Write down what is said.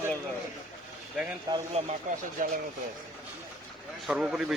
দেখেন তারগুলো মাকড়সার জালের মতো আছে। সর্বোপরি।